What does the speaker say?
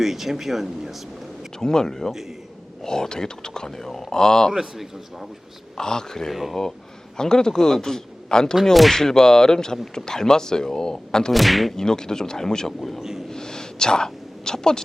챔피언이었습니다. 정말로요? 예. 되게 독특하네요. 아, 프로레슬링 선수가 하고 싶었습니다. 아 그래요. 안 그래도 그 안토니오 실바를 참 좀 닮았어요. 안토니오 이노키도 좀 닮으셨고요. 예. 자, 첫 번째.